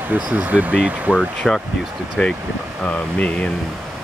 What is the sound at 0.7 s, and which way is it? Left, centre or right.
Speech, centre.